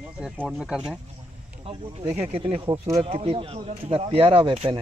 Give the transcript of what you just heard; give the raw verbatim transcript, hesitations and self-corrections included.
Safe mode में कर दें। देखिए कितनी खूबसूरत, कितनी कितना प्यारा वेपन है।